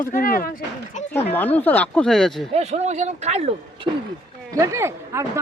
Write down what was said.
মাংস কিনছে। মানুষ আর রাক্ষস হয়ে গেছে। এই সোনা মাংস এরকম কাটলো ছুরি দিয়ে কেটে আর।